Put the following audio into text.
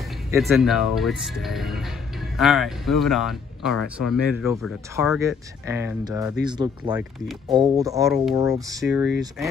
It's a no, it's staying. All right, moving on. All right, so I made it over to Target, and these look like the old Autoworld series.